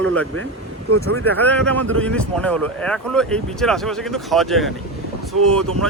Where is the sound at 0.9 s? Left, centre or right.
Right.